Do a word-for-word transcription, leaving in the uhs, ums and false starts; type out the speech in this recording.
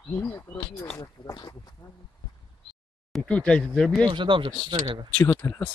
Nie, nie, to robiłem akurat. Tutaj zrobiłeś? Dobrze, dobrze, poczekaj. Cicho teraz.